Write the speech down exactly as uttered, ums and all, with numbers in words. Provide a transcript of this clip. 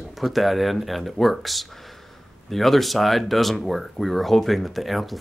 Put that in and it works. The other side doesn't work. We were hoping that the amplifier